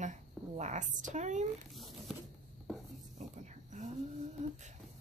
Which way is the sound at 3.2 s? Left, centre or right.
Right.